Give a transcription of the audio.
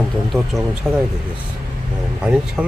돈도 조금 찾아야 되겠어. 많이 찾을.